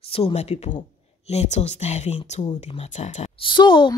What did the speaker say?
So my people, let us dive into the matter. So.